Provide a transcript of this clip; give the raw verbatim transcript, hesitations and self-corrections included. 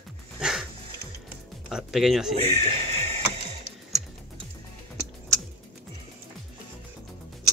Pequeño accidente.